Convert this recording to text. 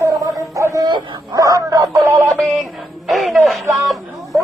মাটি থাকি মহান রব্বুল আলামিন দ্বীন ইসলাম।